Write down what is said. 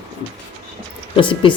Recipe.